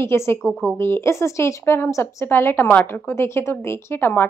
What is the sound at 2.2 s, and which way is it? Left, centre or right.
Speech, left.